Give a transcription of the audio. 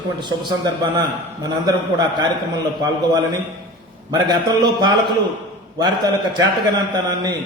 శుభ సందర్భాన మనందరం కూడా కార్యక్రమంలో పాల్గొవాలని, మరి గతంలో పాలకులు వారి తాలూకా చేతగనంతనాన్ని.